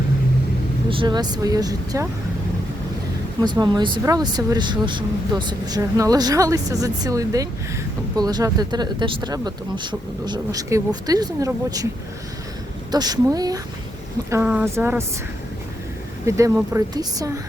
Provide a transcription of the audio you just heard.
Живе своє життя. Ми з мамою зібралися, вирішили, що досить вже належалися за цілий день. Полежати теж треба, тому що дуже важкий був тиждень робочий. Тож ми зараз підемо пройтися.